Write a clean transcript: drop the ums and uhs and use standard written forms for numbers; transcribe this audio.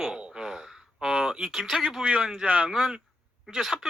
이 김태규 부위원장은 이제 사표.